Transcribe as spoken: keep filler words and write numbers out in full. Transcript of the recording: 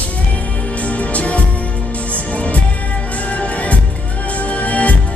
Changes have never been good.